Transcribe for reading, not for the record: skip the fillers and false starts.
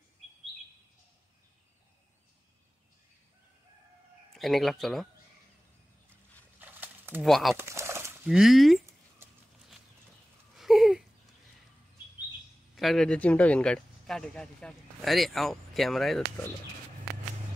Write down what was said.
आनीक लागतलो. वाव, काड काड, चिमटो घेवन काड. काड काड काड. अरे हांव कॅमेराय धरतलो.